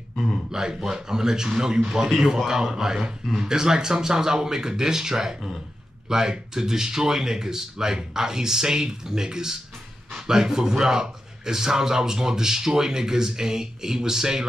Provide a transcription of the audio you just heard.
Like, but I'm gonna let you know you bugging the fuck out. Like, it's like sometimes I would make a diss track, like to destroy niggas. Like he saved niggas. Like for real, it's times I was gonna destroy niggas and he would say.